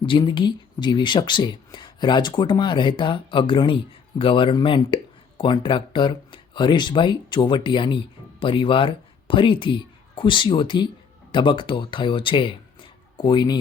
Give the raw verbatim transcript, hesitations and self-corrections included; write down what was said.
જિંદગી જીવી શકશે. રાજકોટમાં રહેતા અગ્રણી ગવર્મેન્ટ કોન્ટ્રાક્ટર હરેશભાઈ ચોવટિયાની પરિવાર ફરીથી ખુશીઓથી ધબકતો થયો છે. કોઈની.